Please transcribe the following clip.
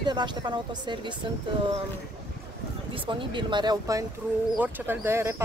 De la Ștefan Auto Service sunt disponibil mereu pentru orice fel de reparație.